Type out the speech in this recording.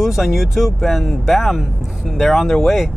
On YouTube and bam, they're on their way.